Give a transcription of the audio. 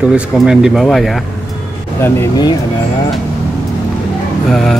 Tulis komen di bawah ya. Dan ini adalah